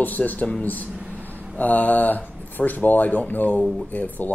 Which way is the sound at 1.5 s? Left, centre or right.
Left.